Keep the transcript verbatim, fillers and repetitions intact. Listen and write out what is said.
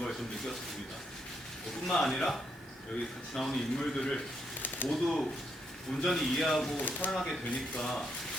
걸 좀 느꼈습니다. 뭐 뿐만 아니라 여기 같이 나오는 인물들을 모두 온전히 이해하고 사랑하게 되니까.